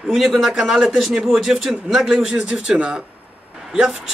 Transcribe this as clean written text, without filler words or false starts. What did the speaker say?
U niego na kanale też nie było dziewczyn, nagle już jest dziewczyna. Ja.